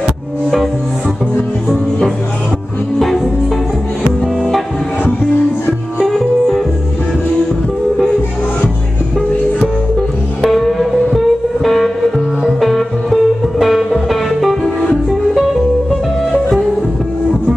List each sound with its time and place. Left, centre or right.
4.4 s music: centre
6.0 s music: centre
10.4 s music: centre